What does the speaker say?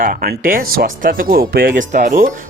అంటే స్వస్థతకు ఉపయోగిస్తారు.